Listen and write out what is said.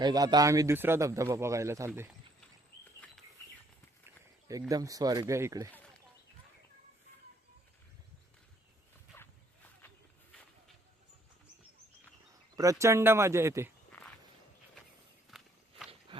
Guys, आता आम्ही दुसरा धबधबा बघायला चाललोय. एकदम स्वर्ग आहे इकडे. प्रचंड मजा येते.